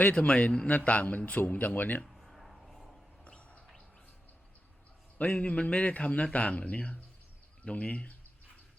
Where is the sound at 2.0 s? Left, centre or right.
Centre.